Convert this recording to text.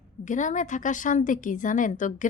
গ্রামে থাকার শান্তি কি জানেন তো?